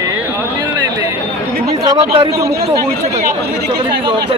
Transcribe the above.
और निर्णय ले. तुम्ही जबाबदारीतून मुक्त होऊ इच्छिता का? तुमच्याकडे जी जबाबदारी.